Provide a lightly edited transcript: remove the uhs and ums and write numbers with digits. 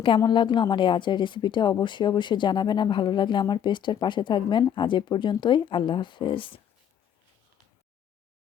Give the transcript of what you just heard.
কেমন লাগলো আমার এই আচার রেসিপিটা অবশ্যই অবশ্যই জানাবেন, আর ভালো লাগলে আমার পেজটার পাশে থাকবেন। আজ এ পর্যন্তই, আল্লাহ হাফেজ।